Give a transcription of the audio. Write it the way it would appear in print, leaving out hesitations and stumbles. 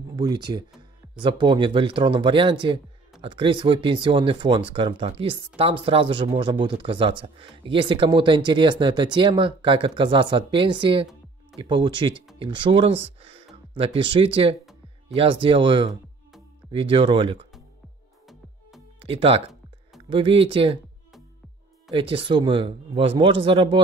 Будете запомнить в электронном варианте, открыть свой пенсионный фонд, скажем так, и там сразу же можно будет отказаться. Если кому-то интересна эта тема, как отказаться от пенсии и получить insurance, напишите, я сделаю видеоролик. Итак, вы видите, эти суммы возможно заработать.